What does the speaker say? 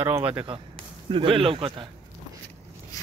बा देखा, उहे लौकता।